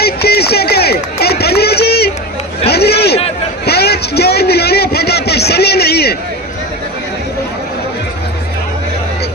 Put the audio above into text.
2100 के। और फजरू जी, फजरू 5 जोड़ मिलाने फटाफट, समय नहीं है।